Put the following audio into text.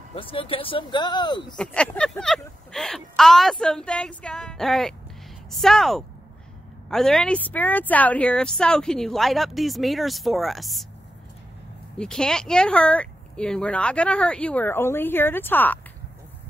Let's go get some ghosts. Awesome. Thanks, guys. All right. So, are there any spirits out here? If so, can you light up these meters for us? You can't get hurt. And we're not going to hurt you. We're only here to talk.